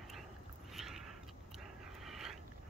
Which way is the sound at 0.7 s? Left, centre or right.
Centre.